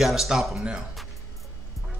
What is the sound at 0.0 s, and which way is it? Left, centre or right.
A man's voice, centre.